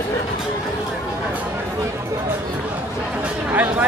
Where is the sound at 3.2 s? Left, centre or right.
Right.